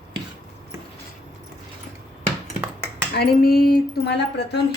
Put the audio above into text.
आणि मी तुम्हाला प्रथम.